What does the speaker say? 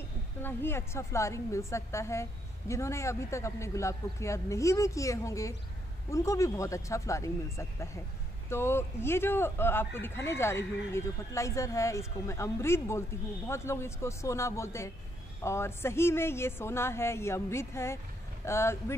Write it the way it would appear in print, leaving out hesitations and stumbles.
इतना ही अच्छा फ्लावरिंग मिल सकता है। जिन्होंने अभी तक अपने गुलाब को केयर नहीं भी किए होंगे उनको भी बहुत अच्छा फ्लावरिंग मिल सकता है। तो ये जो आपको दिखाने जा रही हूँ, ये जो फर्टिलाइज़र है, इसको मैं अमृत बोलती हूँ। बहुत लोग इसको सोना बोलते हैं और सही में ये सोना है, ये अमृत है।